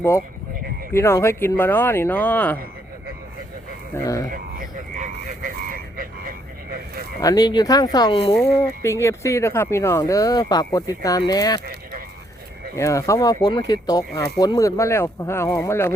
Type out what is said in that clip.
บก พี่น้องเคยกินบ่เนาะนี่เนาะ อันนี้อยู่ทางช่องหมูปิง FC นะครับพี่น้องเด้อฝากกดติดตามแหน่ เนี่ยเขาว่าฝนมันสิตกฝนมืดมาแล้วหาห้องมาแล้ว